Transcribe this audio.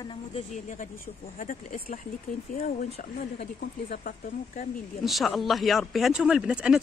النموذجيه اللي غادي يشوفوا هذاك الإصلاح اللي كاين فيها هو ان شاء الله اللي غادي يكون في les appartements كاملين ديال ان شاء الله يا ربي. ها أنتم البنات، أنا.